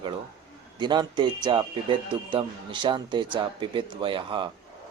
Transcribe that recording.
ದಿನಾಂತೆ ಚ ಪಿಬೆದ್ದುಗ್ಧಂ ನಿಶಾಂತೆ ಚ ಪಿಬೆತ್ ವಯಃ.